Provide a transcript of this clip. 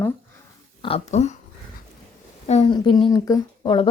അപ്പോൾ പിന്നെ എനിക്ക് ഓളെ.